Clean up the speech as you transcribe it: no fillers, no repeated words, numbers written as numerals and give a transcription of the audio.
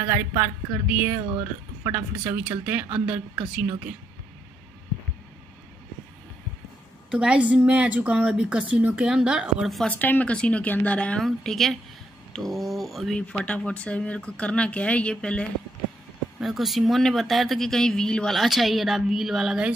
गाड़ी पार्क कर दी है और फटाफट से अभी चलते हैं अंदर कसिनो के। तो गाइज मैं आ चुका हूँ अभी कसिनो के अंदर और फर्स्ट टाइम मैं कसिनो के अंदर आया हूँ, ठीक है। तो अभी फटाफट से मेरे को करना क्या है, ये पहले मेरे को सिमोन ने बताया था कि कहीं व्हील वाला, अच्छा ये रहा व्हील वाला गाइस।